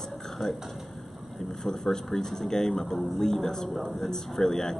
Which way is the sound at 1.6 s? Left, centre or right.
Centre.